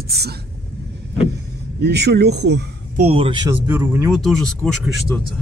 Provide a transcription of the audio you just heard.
И еще Леху повара сейчас беру, у него тоже с кошкой что-то.